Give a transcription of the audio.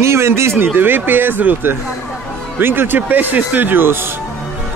Nieuw in Disney, de WPS-route. Winkeltje Pesje Studios.